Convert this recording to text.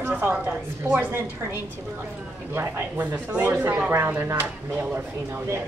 That's all it does. Spores then turn into male or female gametophyte. Right. When the spores hit the ground, they're not male or female yet.